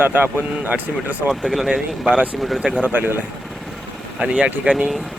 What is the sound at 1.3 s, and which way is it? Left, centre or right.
Speech, centre.